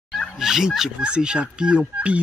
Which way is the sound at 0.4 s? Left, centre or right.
Centre.